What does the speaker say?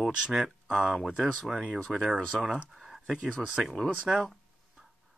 Goldschmidt with this when he was with Arizona. I think he's with St. Louis now.